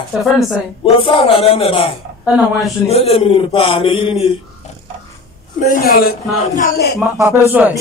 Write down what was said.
Yɛfrɛ no sɛn? Wɔmfa anwanam na ɛbae. Ɛna wɔn nso ni. Wei deɛ menim no paa, ne yere nie. Menyale. Na ma papa nso ɛ?